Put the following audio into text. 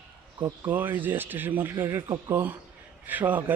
কক্ষ, এই যে স্টেশন মাস্টারের কক্ষ, সহকারী।